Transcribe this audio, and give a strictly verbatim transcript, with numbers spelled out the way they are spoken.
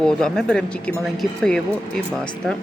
Воду. А ми беремо тільки маленьке пиво і баста.